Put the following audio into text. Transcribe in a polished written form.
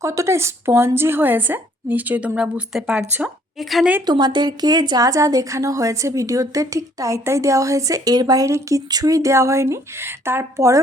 কতটা স্পঞ্জি হয়েছে নিশ্চয়ই তোমরা বুঝতে পারছো। এখানে তোমাদেরকে যা যা দেখানো হয়েছে ভিডিওতে ঠিক তাই তাই দেওয়া হয়েছে, এর বাইরে কিচ্ছুই দেওয়া হয়নি। তারপরেও।